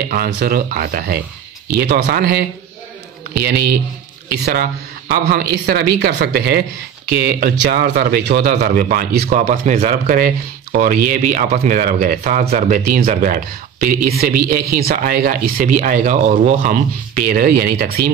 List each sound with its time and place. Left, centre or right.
0.1 s speech: right
4.3 s speech: right